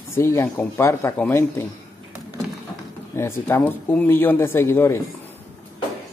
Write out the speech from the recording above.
Sigan, compartan, comenten. Necesitamos 1 millón de seguidores.